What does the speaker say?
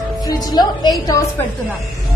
Fridge లో 8 hours పెడుతున్నాను.